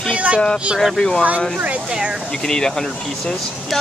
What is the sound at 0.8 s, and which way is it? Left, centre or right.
Speech, centre.